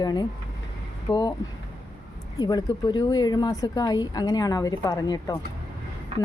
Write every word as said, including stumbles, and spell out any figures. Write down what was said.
ആണ്. അപ്പോൾ ഇവൾക്കിപ്പോൾ ഒരു ഏഴ് മാസമൊക്കെ ആയി, അങ്ങനെയാണ് അവർ പറഞ്ഞിട്ടോ.